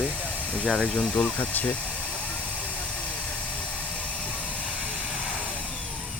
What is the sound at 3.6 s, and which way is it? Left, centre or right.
Vehicle, left.